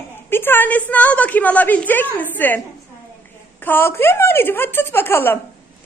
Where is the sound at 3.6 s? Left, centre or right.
Left.